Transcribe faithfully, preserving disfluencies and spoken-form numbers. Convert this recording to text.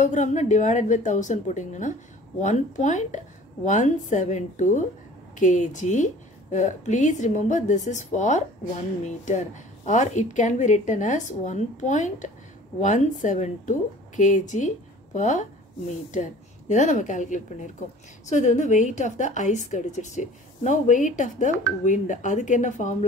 கிலோகிராம்னா divided by thousand போட்டிங்கன்னா one point one seven two kg. Please remember, this is for one meter, or it can be written as one point one seven two kg per meter. இதான் நம்ம calculate பண்ணியிருக்கோம். So இது வந்து weight of the ice கிடச்சிருச்சு. Now weight of the wind, அதுக்கு என்ன formula?